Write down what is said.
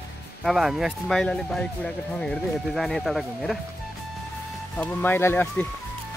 अब हामी अस्ति माइलाले बाइक उडाएको ठाउँ हेर्दै हेर्दै जाने यताबाट घुमेर। अब माइलाले अस्ति।